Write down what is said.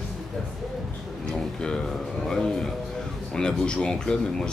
Donc, oui, on a beau jouer en club, mais moi.